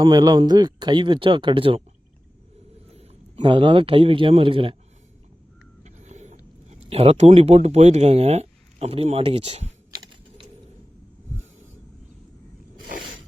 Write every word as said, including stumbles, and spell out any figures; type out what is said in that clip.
ஆமை எல்லாம் வந்து கை வச்சா கடிச்சிடும். நான் அதனால கை வைக்காமல் இருக்கிறேன். யாரோ தூண்டி போட்டு போயிட்டுருக்காங்க, அப்படியே மாட்டிக்கிச்சு.